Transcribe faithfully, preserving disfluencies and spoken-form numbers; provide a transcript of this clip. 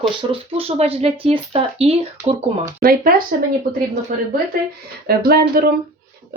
Також розпушувач для тіста і куркума. Найперше мені потрібно перебити блендером.